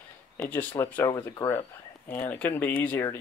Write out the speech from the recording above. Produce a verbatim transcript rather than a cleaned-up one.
It just slips over the grip, and it couldn't be easier to